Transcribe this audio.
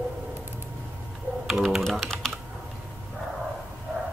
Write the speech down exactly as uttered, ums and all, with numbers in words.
Product.